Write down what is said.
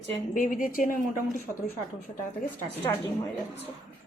Chain. বেবিদের chain ওই মোটামুটি 1700-1800 টাকা থেকে স্টার্টিং। স্টার্টিং হয়ে যাচ্ছে।